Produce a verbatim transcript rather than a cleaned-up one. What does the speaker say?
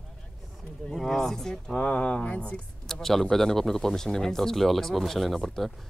हाँ हाँ हाँ। चालुंका जाने को अपने को परमिशन नहीं मिलता, उसके लिए अलग से परमिशन लेना पड़ता है।